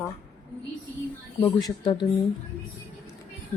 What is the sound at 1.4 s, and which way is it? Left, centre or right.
Speech, centre.